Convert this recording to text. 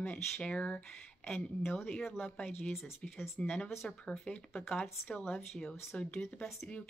Share, and know that you're loved by Jesus, because none of us are perfect, but God still loves you. So do the best that you